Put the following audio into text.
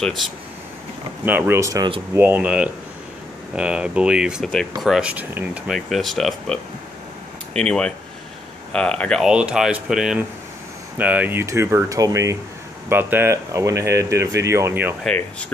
It's not real stone, it's walnut, I believe, that they've crushed and to make this stuff. But anyway, I got all the ties put in. YouTuber told me about that. I went ahead, did a video on, you know, hey, screw.